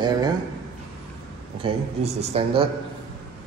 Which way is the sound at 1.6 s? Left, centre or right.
Centre.